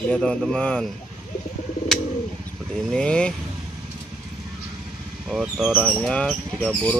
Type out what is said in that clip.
Ya teman-teman, seperti ini kotorannya ketika burung.